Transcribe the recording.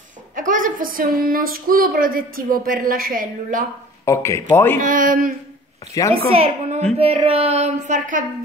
È come se fosse uno scudo protettivo per la cellula. Ok, poi? A fianco? E servono per far